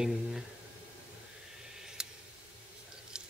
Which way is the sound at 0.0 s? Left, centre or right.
Centre.